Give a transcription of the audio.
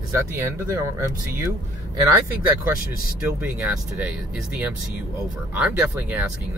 Is that the end of the MCU? And I think that question is still being asked today. Is the MCU over? I'm definitely asking